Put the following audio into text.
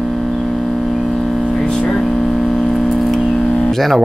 Are you sure? And a